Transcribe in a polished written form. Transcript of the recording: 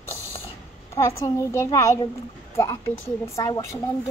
Person who did that, the epic because I watched them.